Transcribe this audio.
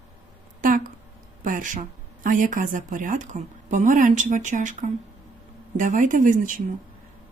Так, перша. А яка за порядком помаранчева чашка? Давайте визначимо.